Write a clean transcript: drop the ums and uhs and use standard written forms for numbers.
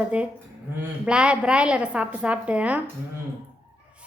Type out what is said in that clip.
அது பிராய்லரை சாப்பிட்டு சாப்பிட்டு. ம்.